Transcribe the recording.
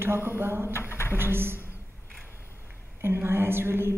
Talk about, which is in my eyes really